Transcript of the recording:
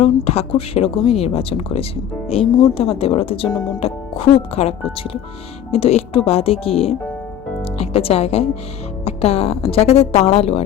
কারণ ঠাকুর সেরকমই নির্বাচন করেছেন। এই মুহূর্তে আমার দেবরথের জন্য মনটা খুব খারাপ করছিল, কিন্তু একটু বাদে গিয়ে একটা জায়গাতে দাঁড়ালো।